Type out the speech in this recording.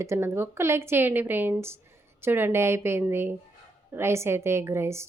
పెడుతున్నందుకు ఒక్క లైక్ చేయండి ఫ్రెండ్స్. చూడండి అయిపోయింది రైస్ అయితే, ఎగ్ రైస్.